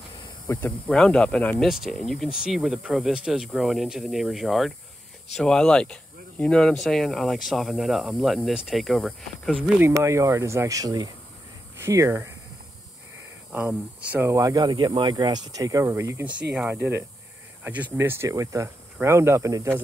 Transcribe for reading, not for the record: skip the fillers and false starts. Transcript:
with the Roundup and I missed it. And you can see where the ProVista is growing into the neighbor's yard. So I like, you know what I'm saying? I like soften that up. I'm letting this take over because really my yard is actually here. So I got to get my grass to take over, but you can see how I did it. I just missed it with the Roundup and it doesn't.